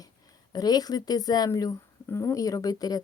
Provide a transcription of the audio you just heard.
рихлити землю, ну і робити.